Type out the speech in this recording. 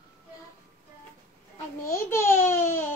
I made it.